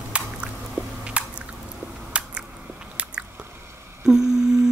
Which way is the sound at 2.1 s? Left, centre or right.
Centre.